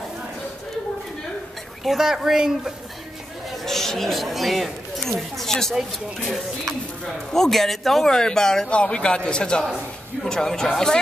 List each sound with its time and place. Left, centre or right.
1.9 s speech: centre
3.6 s speech: centre
8.6 s speech: left